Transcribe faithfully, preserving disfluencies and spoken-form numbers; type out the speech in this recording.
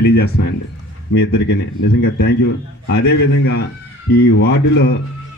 తెలియజేస్తున్నానండి మీ ఇద్దరికి నిజంగా thank you. అదేవిధంగా ఈ వార్డులో.